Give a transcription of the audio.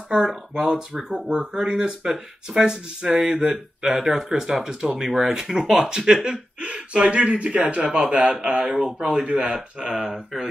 Part while we're recording this, but suffice it to say that Darth Kristoff just told me where I can watch it. So I do need to catch up on that. I will probably do that fairly